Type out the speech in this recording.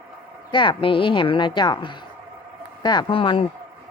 กาบแหมอี้แหมนะเจ้า กาบหื้อมัน